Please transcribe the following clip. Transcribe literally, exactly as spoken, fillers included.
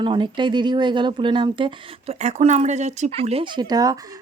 অনেকটাই দেরি হয়ে গেল পুলে নামতে। তো এখন আমরা যাচ্ছি পুলে, সেটা।